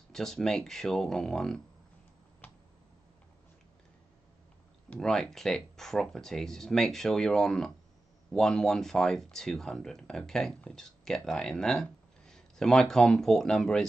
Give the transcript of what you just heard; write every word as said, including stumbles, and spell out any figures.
Just make sure, wrong one. Right click, properties. Just make sure you're on one one five two hundred. Okay, so just get that in there. So my COM port number is